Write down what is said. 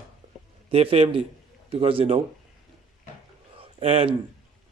Their family, because they know. And